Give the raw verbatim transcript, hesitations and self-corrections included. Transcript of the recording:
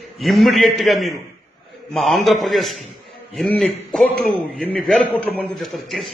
Immediate గా మీరు మా ఆంధ్రప్రదేశ్కి ఎన్ని కోట్లు, ఎన్ని వేల కోట్లు మంజూరు చేస్తారు చేసి.